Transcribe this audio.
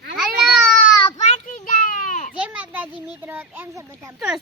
હાલો પાછી જાય. જય માતાજી મિત્રો, કેમ છે બધા?